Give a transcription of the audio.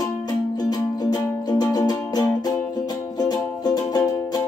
(no speech)